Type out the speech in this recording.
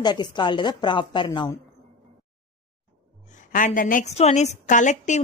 That is called the proper noun. And the next one is collective.